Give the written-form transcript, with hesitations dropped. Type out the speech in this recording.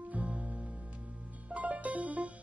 (no speech)